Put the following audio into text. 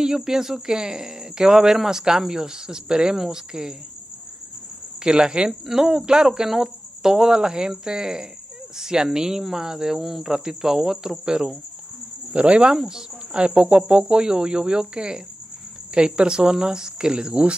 Yo pienso que va a haber más cambios, esperemos que la gente, no, claro que no toda la gente se anima de un ratito a otro, pero ahí vamos, poco a poco yo veo que hay personas que les gusta.